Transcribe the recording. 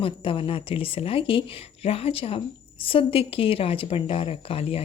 ಮೊತ್ತವನ್ನು ತಿಳಿಸಲಾಗಿ ರಾಜ ಸದ್ಯಕ್ಕೆ ರಾಜಭಂಡಾರ ಖಾಲಿಯಾಗಿ.